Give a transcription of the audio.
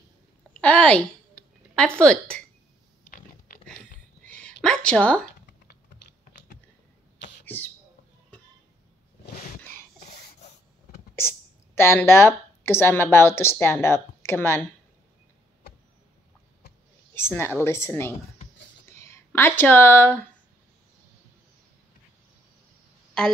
Ay, my foot. Macho. Stand up, because I'm about to stand up. Come on. He's not listening. Macho!